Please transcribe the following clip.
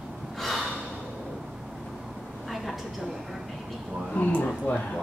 I got to deliver a baby. Wow. Wow.